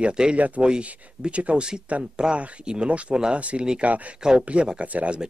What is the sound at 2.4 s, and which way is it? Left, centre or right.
Speech, right.